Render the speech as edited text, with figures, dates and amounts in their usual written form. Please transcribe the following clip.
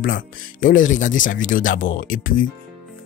Blanc. Je vous laisse regarder sa vidéo d'abord et puis.